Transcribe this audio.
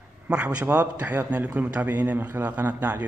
مرحبا شباب، تحياتنا لكل متابعينا من خلال قناتنا على.